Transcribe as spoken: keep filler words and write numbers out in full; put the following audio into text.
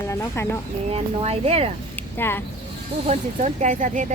แล้วเนาะค่ะเนาะ แม่นหน่อยเด้อ จ้า ผู้คนสิสนใจสะเทศ.